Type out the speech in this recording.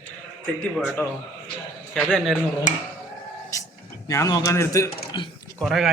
തെറ്റിപ്പോയട്ടോ. അത് തന്നെയായിരുന്നു റൂം. ഞാൻ നോക്കാൻ നേരത്ത് കുറേ.